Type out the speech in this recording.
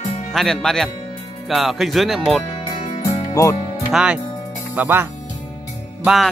Hai đèn, ba đèn. Kênh dưới này 1, 1, 2 và 3. Ba.